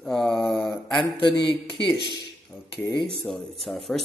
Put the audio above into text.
Anthony Kish. Okay, so it's our first.